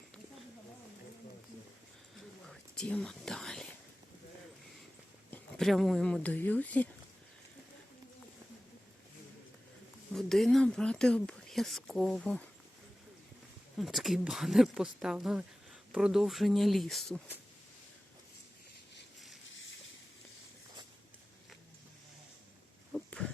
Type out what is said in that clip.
Ходімо далі. Прямуємо до Юзі. Води набрати обов'язково. Такий банер поставили. Продовження лісу. Оп.